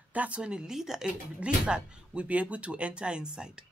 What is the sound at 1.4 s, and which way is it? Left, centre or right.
A woman's voice, centre.